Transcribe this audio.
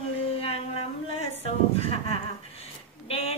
เรืองล้ำเลิศโสภา เด่